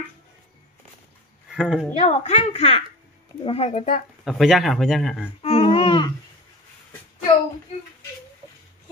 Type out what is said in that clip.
让我看看。怎么还有个蛋？回家看，回家看啊。嗯。